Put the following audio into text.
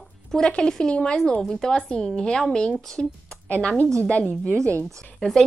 por aquele filhinho mais novo. Então, assim, realmente é na medida ali, viu, gente? Eu sempre